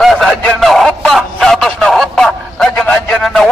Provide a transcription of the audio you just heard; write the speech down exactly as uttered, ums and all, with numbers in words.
Anjeunna khutbah, saatosna khutbah lajeng anjeunna.